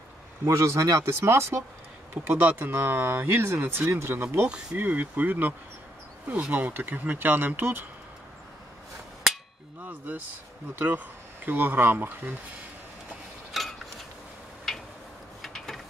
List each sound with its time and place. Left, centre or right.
0.5 s speech: right
2.2 s speech: right
9.3 s cap gun: centre
9.8 s speech: right
11.4 s speech: right
13.5 s a sound: centre